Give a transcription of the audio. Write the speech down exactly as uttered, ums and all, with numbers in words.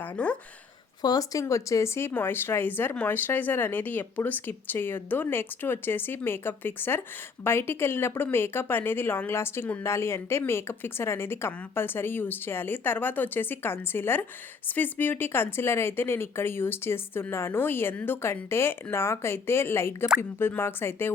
First thing వచ్చేసి moisturiser. Moisturiser అనేది ఎప్పుడు స్కిప్ చేయొద్దు. నెక్స్ట్ వచ్చేసి మేకప్ ఫిక్సర్. బయటికి వెళ్ళినప్పుడు మేకప్ అనేది లాంగ్ లాస్టింగ్ ఉండాలి అంటే మేకప్ ఫిక్సర్ అనేది కంపల్సరీ యూజ్ చేయాలి. తర్వాత వచ్చేసి concealer. Swiss beauty concealer అయితే నేను ఇక్కడ యూజ్ చేస్తున్నాను. ఎందుకంటే నాకైతే లైట్గా పింపుల్ మార్క్స్ అయితే.